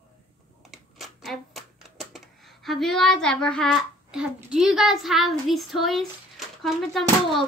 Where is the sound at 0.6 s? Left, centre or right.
Centre.